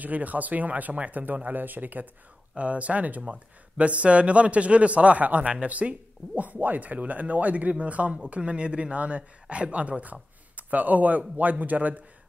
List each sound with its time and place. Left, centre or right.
0.0 s speech: right
2.5 s speech: right